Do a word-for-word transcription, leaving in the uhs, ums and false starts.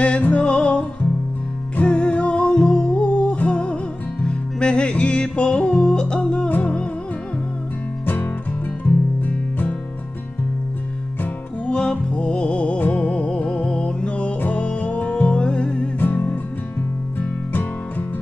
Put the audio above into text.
No ke aloha me he ipo ala. Ua pono.